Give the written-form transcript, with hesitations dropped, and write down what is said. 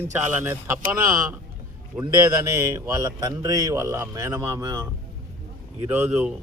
చాలనే తపన ఉండేదని వాళ్ళ తండ్రి, వాళ్ళ మేనమామ ఈరోజు.